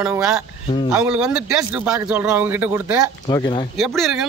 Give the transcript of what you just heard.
அவங்களுக்கு வந்து டேஸ்ட் பார்க்க சொல்கிறோம். அவங்க கிட்ட கொடுத்து ஓகேண்ணா எப்படி இருக்குன்னு.